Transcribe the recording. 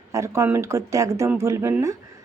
আর comment করতে একদম ভুলবেন না।